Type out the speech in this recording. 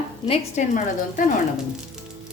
Next ಏನು ಮಾಡೋದು ಅಂತ ನೋಡೋಣ ಬನ್ನಿ.